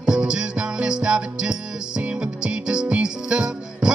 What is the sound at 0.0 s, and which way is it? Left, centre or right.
Music, centre.